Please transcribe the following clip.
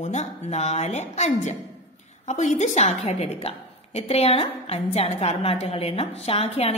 3, 4, 5. അപ്പൊ ഇത് ശാഖയായിട്ട് എടുക്കാം. എത്രയാണ്? 5 ആണ് കാർബൺ ആറ്റങ്ങളുടെ എണ്ണം. ശാഖയാണ്.